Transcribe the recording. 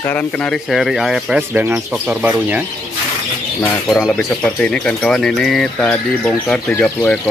Bongkaran kenari seri AFS dengan stok terbarunya. Nah, kurang lebih seperti ini kan kawan. Ini tadi bongkar 30 ekor.